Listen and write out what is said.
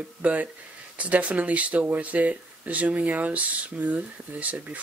But it's definitely still worth it. Zooming out is smooth, as I said before.